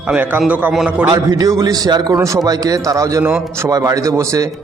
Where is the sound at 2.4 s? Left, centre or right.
Right.